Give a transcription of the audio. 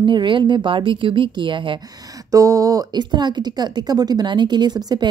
हमने रियल में बारबेक्यू भी किया है। तो इस तरह की टिक्का बोटी बनाने के लिए सबसे पहले।